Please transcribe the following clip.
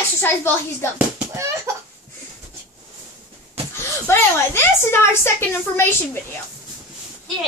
Exercise ball, he's dumb. But anyway, this is our second information video. Yeah.